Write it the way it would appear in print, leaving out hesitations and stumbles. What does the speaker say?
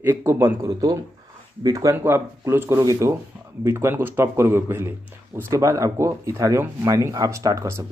एक को बंद करो। तो बिटकॉइन को आप क्लोज करोगे तो बिटकॉइन को स्टॉप करोगे पहले, उसके बाद आपको इथेरियम माइनिंग आप स्टार्ट कर सकते हो।